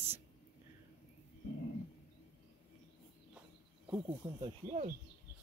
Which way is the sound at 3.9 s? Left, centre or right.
Centre.